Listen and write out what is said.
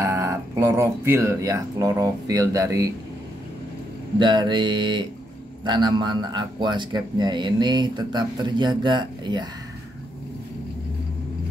Klorofil ya, klorofil dari tanaman aquascape-nya ini tetap terjaga ya.